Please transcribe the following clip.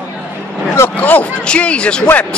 Look, oh, Jesus wept.